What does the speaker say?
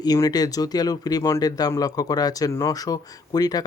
ইউনিটে জ্যোতি আলুর ফ্রি বন্ডের দাম লক্ষ্য করা আছে 920 টাকা।